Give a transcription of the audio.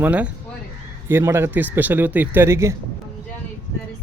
ಮನೆ ಏನು ಮಾಡಾಕತ್ತಿ ಸ್ಪೆಷಲ್ ಇವತ್ತು ಇಫ್ತಾರಿಗೆ? ರಂಜಾನ್ ಇಫ್ತಾರಿ.